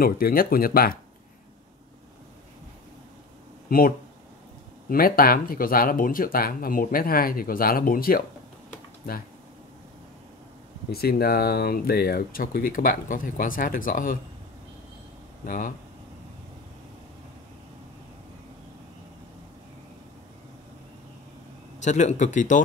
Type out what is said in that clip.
Nổi tiếng nhất của Nhật Bản. 1m8 thì có giá là 4,8 triệu và 1m2 thì có giá là 4 triệu. Đây. Mình xin để cho quý vị các bạn có thể quan sát được rõ hơn. Đó. Chất lượng cực kỳ tốt.